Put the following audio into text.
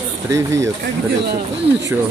Привет. Как дела? Да ничего.